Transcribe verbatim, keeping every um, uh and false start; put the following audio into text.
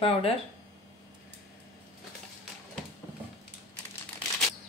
Powder.